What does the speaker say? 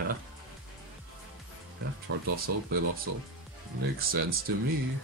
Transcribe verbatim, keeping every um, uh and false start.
Yeah. Yeah, charge Lost Soul, play Lost Soul. Makes sense to me.